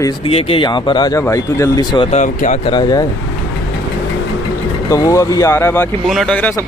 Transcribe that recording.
भेज दिए कि यहाँ पर आ जा भाई तू जल्दी से बता अब क्या करा जाए। तो वो अभी आ रहा है। बाकी बोनट वगैरह सब।